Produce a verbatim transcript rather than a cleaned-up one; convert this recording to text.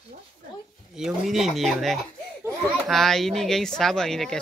E o menininho, né? Aí ninguém sabe ainda que é.